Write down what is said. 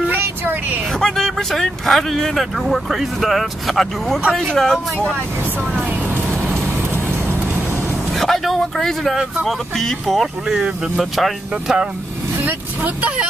Hey, Jordy. My name is Saint Patty and I do a crazy dance. I do a crazy dance. Oh my god, you're so annoying. I do a crazy dance for the people who live in the Chinatown. What the hell?